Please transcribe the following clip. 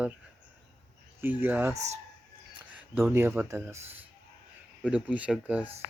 কি গাছ? ধনিয়া পাতা গাছ, ওইটা পুঁইশাক গাছ।